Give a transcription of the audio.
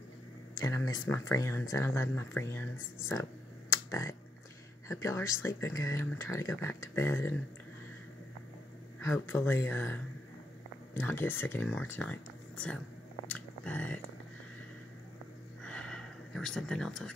And I miss my friends, and I love my friends. So, but hope y'all are sleeping good. I'm going to try to go back to bed and hopefully not get sick anymore tonight. So, but there was something else I was